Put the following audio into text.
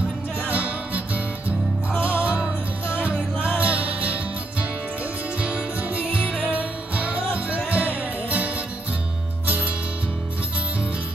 And down along the county line, take you to the leader of the band.